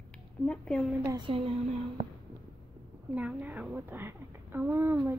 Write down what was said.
I'm not feeling the best right now. Now, what the heck? I want to like.